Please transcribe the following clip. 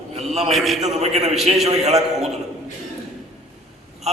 ಎಲ್ಲ ಮಾಹಿತಿ ಇದ್ದು ಅದ್ರ ಬಗ್ಗೆ ನಾನು ವಿಶೇಷವಾಗಿ ಹೇಳಕ್ಕೆ ಹೋಗುದಿಲ್ಲ.